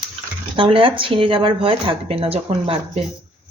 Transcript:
তাহলে আর ছিঁড়ে যাবার ভয় থাকবে না যখন বাঁধবে।